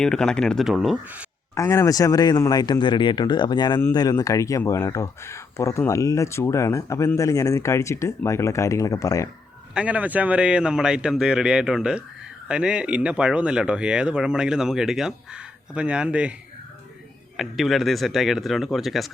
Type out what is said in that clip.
ഒരു കണക്കിന് എടുത്തിട്ടുള്ളൂ. അങ്ങനെ വെച്ചാൽ വരെ നമ്മുടെ ഐറ്റം റെഡി ആയിട്ടുണ്ട്. അപ്പോൾ ഞാൻ എന്തായാലും ഒന്ന് കഴിക്കാൻ പോവുകയാണ് കേട്ടോ. പുറത്ത് നല്ല ചൂടാണ്. അപ്പോൾ എന്തായാലും ഞാനിത് കഴിച്ചിട്ട് ബാക്കിയുള്ള കാര്യങ്ങളൊക്കെ പറയാം. അങ്ങനെ വെച്ചാൽ വരെ നമ്മുടെ ഐറ്റം ദേ റെഡി ആയിട്ടുണ്ട്. അതിന് ഇന്ന പഴമൊന്നുമില്ല കേട്ടോ, ഏത് പഴം വേണമെങ്കിലും നമുക്ക് എടുക്കാം. അപ്പോൾ ഞാൻ ദേ അടിപൊളിയായിട്ട് ദേ സെറ്റാക്കി എടുത്തിട്ടുണ്ട്. കുറച്ച്.